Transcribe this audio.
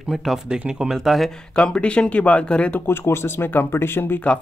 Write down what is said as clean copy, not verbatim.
में टफ देखने को मिलता है। कंपटीशन की बात करें तो कुछ कोर्सेज में कंपटीशन भी काफ़ी